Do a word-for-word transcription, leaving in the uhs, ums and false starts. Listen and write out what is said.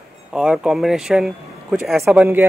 और कॉम्बिनेशन कुछ ऐसा बन गया।